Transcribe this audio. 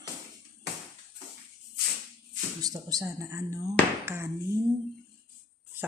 Gusto ko sana ano, kanin. Sa